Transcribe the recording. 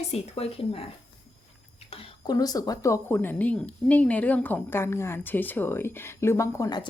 สี่ถ้วยขึ้นมา คุณรู้สึกว่าตัวคุณน่ะนิ่ง นิ่งในเรื่องของการงานเฉยๆ หรือบางคนอาจจะ